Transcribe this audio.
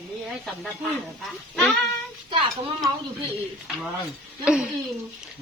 นี่ไอ้สำนักผ้าเหรอพระ จ้าเขามาเมาอยู่พี่อีก มา ยังบ่อิ่ม